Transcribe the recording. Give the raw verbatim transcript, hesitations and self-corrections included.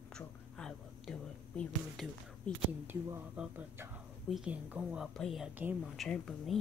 Control. I will do it. We will do it. We can do all of the. We can go out play a game on trampoline.